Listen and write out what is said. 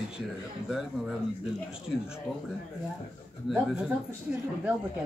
Beetje onduidelijk, maar we hebben het binnen het bestuur gesproken. Ja. En Welk bestuur wel bekend?